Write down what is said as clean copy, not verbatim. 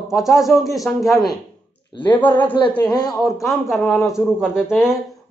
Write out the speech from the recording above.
पचासों की संख्या में लेबर रख लेते हैं और काम करवाना शुरू कर देते हैं।